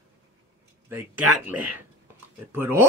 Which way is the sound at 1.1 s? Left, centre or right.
Right.